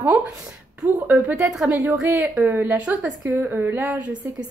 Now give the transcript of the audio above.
Pour peut-être améliorer la chose, parce que là je sais que